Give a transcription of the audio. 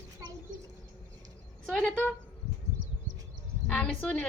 सोने तू, आम्ही सोनीला.